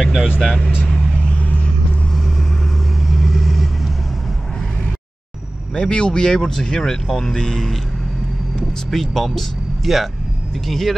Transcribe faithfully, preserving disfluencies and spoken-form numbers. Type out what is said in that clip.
Knows that. Maybe you'll be able to hear it on the speed bumps. Yeah, you can hear